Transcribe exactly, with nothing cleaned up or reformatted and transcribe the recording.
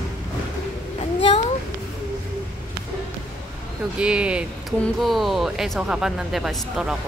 안녕. 여기 동구에서 가봤는데 맛있더라고요.